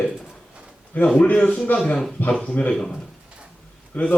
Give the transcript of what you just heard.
그냥 올리는 순간 그냥 바로 구매가 일어나요. 그래서.